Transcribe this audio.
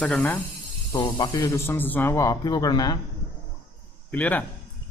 करना है, तो बाकी के क्वेश्चन जो हैं वो आप ही को करना है। क्लियर है?